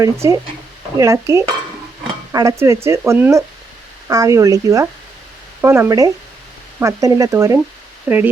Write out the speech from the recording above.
ഒഴിച്ച് ഇളക്കി അടച്ചു വെച്ച് ഒന്ന് ആവി കൊള്ളിക്കുക. അപ്പോൾ നമ്മുടെ മത്തനില തോരൻ റെഡി.